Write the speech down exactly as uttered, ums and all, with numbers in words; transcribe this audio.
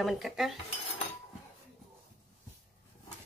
Mình cắt á.